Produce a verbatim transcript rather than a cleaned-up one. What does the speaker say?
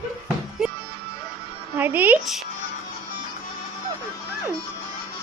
Hadi iç.